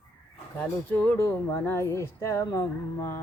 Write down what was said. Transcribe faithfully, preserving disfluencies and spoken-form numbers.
కలుచూడు మన ఇష్టమమ్మా.